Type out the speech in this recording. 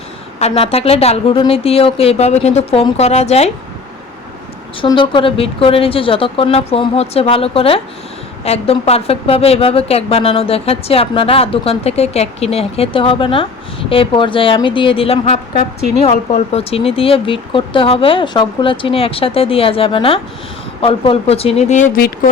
আর না থাকলে ডাল ঘুটুনি দিয়েও এইভাবে কিন্তু ফোম করা যায়। সুন্দর করে বিট করে নিচ্ছি যতক্ষণ না ফোম হচ্ছে ভালো করে, একদম পারফেক্টভাবে এভাবে কেক বানানো দেখাচ্ছি। আপনারা আর দোকান থেকে কেক কিনে খেতে হবে না। এই পর্যায়ে আমি দিয়ে দিলাম হাফ কাপ চিনি। অল্প অল্প চিনি দিয়ে বিট করতে হবে, সবগুলো চিনি একসাথে দেওয়া যাবে না, অল্প অল্প চিনি দিয়ে বিট করে।